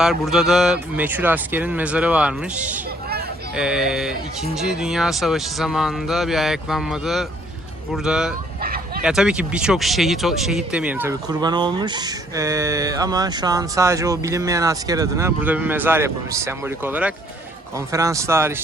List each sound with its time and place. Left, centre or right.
0.0 s speech: centre
3.5 s speech: centre
8.6 s bow-wow: right
9.0 s speech: centre